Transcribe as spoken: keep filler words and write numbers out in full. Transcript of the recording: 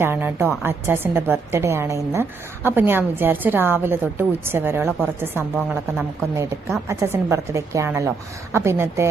ആണ് കേട്ടോ, അച്ചാച്ചന്റെ ബർത്ത്ഡേ ആണ് ഇന്ന്. അപ്പം ഞാൻ വിചാരിച്ചു രാവിലെ തൊട്ട് ഉച്ച വരെയുള്ള കുറച്ച് സംഭവങ്ങളൊക്കെ നമുക്കൊന്ന് എടുക്കാം. അച്ചാച്ചന്റെ ബർത്ത്ഡേ ഒക്കെ ആണല്ലോ. അപ്പം ഇന്നത്തെ.